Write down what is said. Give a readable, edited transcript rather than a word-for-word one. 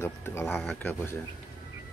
Olahraga bos ya.